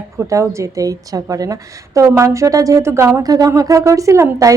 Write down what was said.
ফোঁটাও যেতে ইচ্ছা করে না। তো মাংসটা যেহেতু গামাখা গামাখা করছিলাম, তাই।